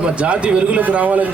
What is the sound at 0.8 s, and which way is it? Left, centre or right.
Speech, right.